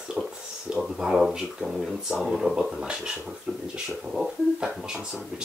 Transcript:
odwalał, brzydko mówiąc, całą robotę, ma się szefa, który będzie szefował, wtedy tak można sobie być.